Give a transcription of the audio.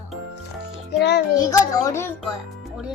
그럼 이건 어른 거야. 어른.